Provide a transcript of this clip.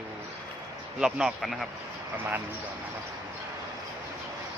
รอบนอกกันนะครับ ประมาณนี้ก่อนนะครับ